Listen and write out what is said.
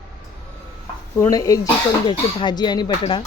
पूर्ण एकजीव करून घ्यायची भाजी आणि बटाटा.